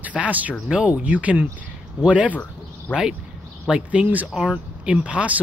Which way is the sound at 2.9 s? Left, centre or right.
Centre.